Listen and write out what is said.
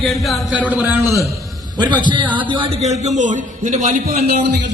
കേട്ട ആൾക്കാരോട് പറയാനുള്ളത്, ഒരു പക്ഷേ ആദ്യമായിട്ട് കേൾക്കുമ്പോൾ ഇതിന്റെ വലിപ്പം എന്താണെന്ന് നിങ്ങൾ.